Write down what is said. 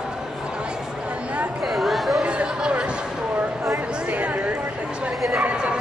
Okay, we're building the course for Open Standard. I just want to give a heads up.